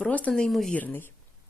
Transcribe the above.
Просто неймовірний.